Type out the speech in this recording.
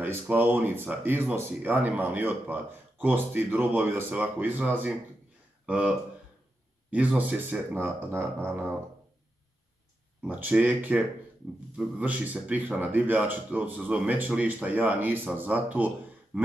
Iz klaonica iznosi animalni otpad, kosti, drobovi, da se ovako izrazim, iznose se na čeke, vrši se prihrana divljači, to se zove mečilišta, ja nisam za to.